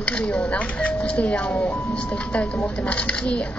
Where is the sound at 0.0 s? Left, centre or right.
Left.